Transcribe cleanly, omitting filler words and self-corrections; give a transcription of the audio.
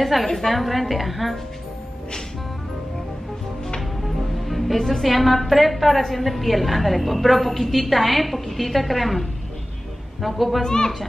Esa, la que está enfrente, ajá. Esto se llama preparación de piel, ándale, pero poquitita, poquitita crema. No ocupas mucha.